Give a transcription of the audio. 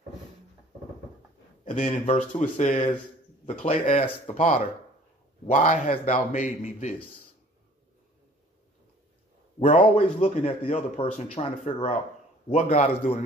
And then in verse 2, it says, the clay asked the potter, why hast thou made me this? We're always looking at the other person trying to figure out what God is doing.